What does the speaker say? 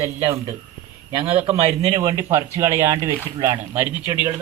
എല്ലാം ഉണ്ട്. ഞങ്ങളതൊക്കെ മരുന്നിന് വേണ്ടി പറിച്ചു കളയാണ്ട് വെച്ചിട്ടുള്ളതാണ്. മരുന്ന് ചെടികൾ.